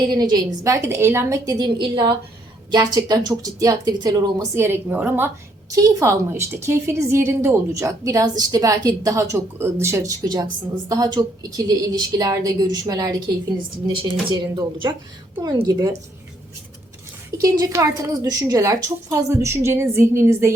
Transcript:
Eğleneceğiniz, belki de eğlenmek dediğim illa gerçekten çok ciddi aktiviteler olması gerekmiyor ama keyif alma işte. Keyfiniz yerinde olacak. Biraz işte belki daha çok dışarı çıkacaksınız. Daha çok ikili ilişkilerde, görüşmelerde keyfiniz, neşeniz yerinde olacak. Bunun gibi. İkinci kartınız düşünceler. Çok fazla düşüncenin zihninizde